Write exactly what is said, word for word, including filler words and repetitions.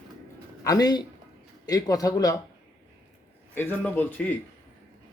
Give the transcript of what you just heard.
আমি এই কথাগুলা এজন্য বলছি।